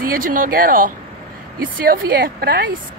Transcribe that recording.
De Nogueiró. E se eu vier para a